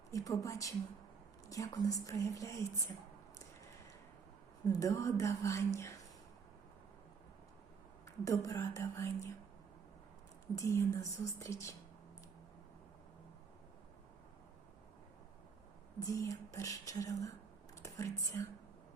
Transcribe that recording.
І побачимо, як у нас проявляється додавання, добродавання, дія назустріч, дія першоджерела Творця.